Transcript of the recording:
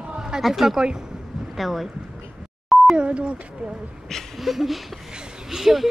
А ты в какой? Второй. Я думал, ты в первый. Всё.